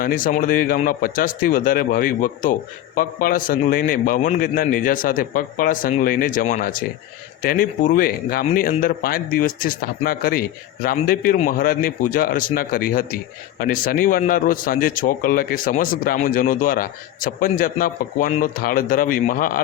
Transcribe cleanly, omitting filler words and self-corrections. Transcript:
નાની શામળદેવી ગામના 50થી વધારે ભાવિક ભક્તો પગપાળા સંઘ લઈને 52 ગજના નેજા સાથે પગપાળા સંઘ લઈને જવાના છે. તેની પૂર્વે ગામની અંદર 5 દિવસથી સ્થાપના કરી રામદેવપીર મહારાજની પૂજા અર્ચના કરી હતી અને શનિવારના રોજ સાંજે 6 કલાકે સમસ્ત ગ્રામજનો દ્વારા 56 જાતના પકવાનનો થાળ ધરાવી મહા.